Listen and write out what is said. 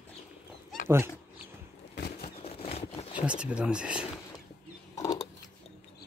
Ой. Сейчас тебе дам здесь.